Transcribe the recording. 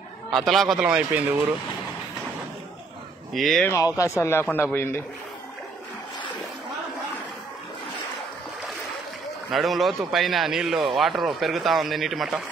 అతలాకుతలం అయిపోయింది ఊరు, ఏం అవకాశాలు లేకుండా పోయింది. నడుము లోతు పైన నీళ్లు వాటర్ పెరుగుతూ ఉంది, నీటి మట్టం.